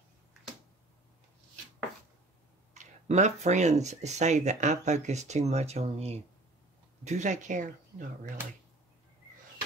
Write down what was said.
My friends say that I focus too much on you. Do they care? Not really.